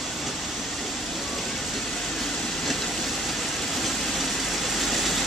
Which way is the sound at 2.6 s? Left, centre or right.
Centre.